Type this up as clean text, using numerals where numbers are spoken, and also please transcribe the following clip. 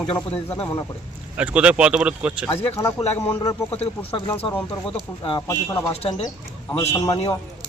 জনপ্রতিনিধি হিসাবে মনে করি। আজ কোথায় পথ অবরোধ করছেন? আজকে খানাকুল এক মণ্ডলের পক্ষ থেকে পুরশুড়া বিধানসভার অন্তর্গত পাঁচুখানা বাস স্ট্যান্ডে আমাদের সম্মানীয়